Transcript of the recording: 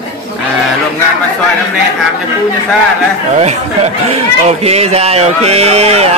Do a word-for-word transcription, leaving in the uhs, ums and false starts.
อ่าร่วมงานมาซอยน้ำแน่ถามจะกู้จะซ่าแล้ว โอเคใช่โอเค.